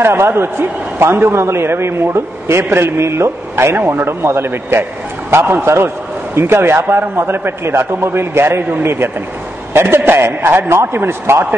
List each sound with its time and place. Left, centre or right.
0.0 s a man's voice: right